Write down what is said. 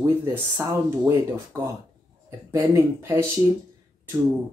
With the sound word of God, a burning passion to